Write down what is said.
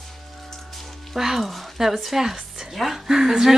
Wow, that was fast. Yeah, it was really